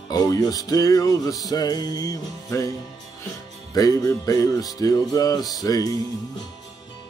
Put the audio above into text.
Oh, you're still the same thing. Baby, baby, still the same.